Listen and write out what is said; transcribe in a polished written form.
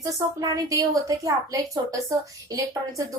स्वप्न आणि ध्येय होतं की आपलं एक छोटंसं इलेक्ट्रॉनिकचं.